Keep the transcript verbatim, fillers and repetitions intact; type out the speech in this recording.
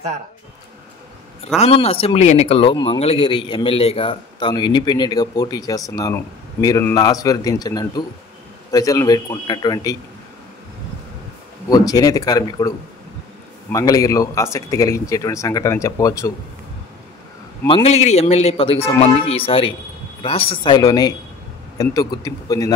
రానున్న అసెంబ్లీ ఎన్నికల్లో మంగళగిరి ఎమ్మెల్యేగా తాను ఇండిపెండెంట్గా పోటీ చేస్తున్నాను, మీరు నన్ను ఆశీర్వదించండి అంటూ ప్రజలను వేడుకుంటున్నటువంటి ఓ చేనేత కార్మికుడు మంగళగిరిలో ఆసక్తి కలిగించేటువంటి సంఘటన చెప్పవచ్చు. మంగళగిరి ఎమ్మెల్యే పదవికి సంబంధించి ఈసారి రాష్ట్ర స్థాయిలోనే ఎంతో గుర్తింపు పొందింది.